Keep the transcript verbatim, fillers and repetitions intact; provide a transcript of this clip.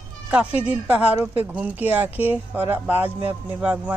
काफ़ी दिन पहाड़ों पे घूम के आके और अब आज मैं अपने बागवानी।